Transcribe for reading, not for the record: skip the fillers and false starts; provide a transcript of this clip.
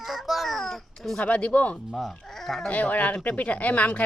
তুমি খাবার দিব? মা। এই ওর আরেকটা পিঠা, এই মাম খাই।